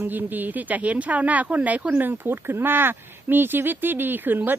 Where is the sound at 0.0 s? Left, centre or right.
Right.